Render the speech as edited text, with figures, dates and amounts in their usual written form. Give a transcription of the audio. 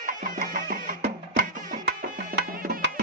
(no speech)